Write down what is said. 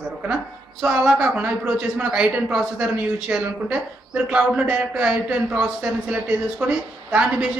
ఓకేనా. సో అలా కాకుండా ఇప్పుడు వచ్చేసి మనకు i10 ప్రాసెసర్ని యూజ్ చేయాలనుకుంటే మీరు క్లౌడ్లో డైరెక్ట్గా i10 ప్రాసెసర్ని సెలెక్ట్ చేసేసుకొని దాన్ని బేస్